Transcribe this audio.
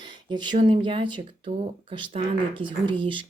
Якщо не м'ячик, то каштани, якісь горішки.